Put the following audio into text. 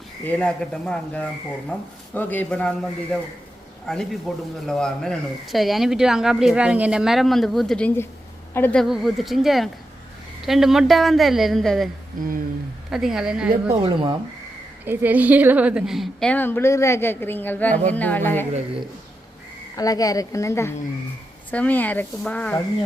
ஏழாக்கட்டமாக அங்கே தான் போடணும். ஓகே, இப்போ நான் வந்து இதை அனுப்பி போட்டு முதல்ல வாரேன் நான். சரி, அனுப்பிட்டு வாங்க. அப்படியே பாருங்க, இந்த மரம் வந்து பூத்துட்டுஞ்சு, அடுத்த பூ பூத்துட்டுஞ்சு. பாருங்க, ரெண்டு மொட்டை வந்து அதில் இருந்தது. பார்த்தீங்களா என்ன? எப்போ விழுமாம்? தெரியல. ஏன் விழுகிறா கேட்குறீங்க? பாருங்க, என்ன அழகா கிடக்கு. அழகா இருக்குன்னு. இந்த செமையா இருக்கு பா. தண்ணி.